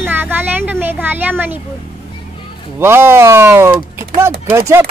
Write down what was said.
नागालैंड, मेघालय, मणिपुर। वाह, कितना गजब।